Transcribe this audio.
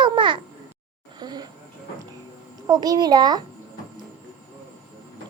မဟုတ်ပြီးပြီလား။